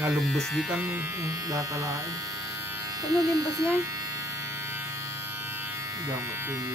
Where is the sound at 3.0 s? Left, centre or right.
Right.